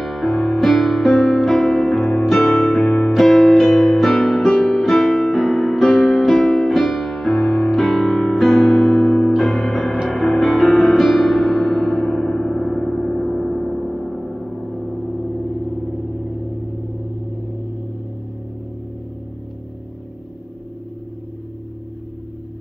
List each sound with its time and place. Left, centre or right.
0.0 s music: centre
2.8 s music: centre
12.7 s gong: centre